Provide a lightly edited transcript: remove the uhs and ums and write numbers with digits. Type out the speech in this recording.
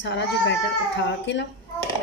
सारा जो बैटर उठा के ना।